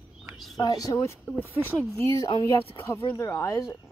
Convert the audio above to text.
Alright, so with fish like these, you have to cover their eyes.